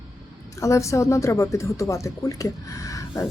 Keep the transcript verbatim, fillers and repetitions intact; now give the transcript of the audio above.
Але все одно треба підготувати кульки.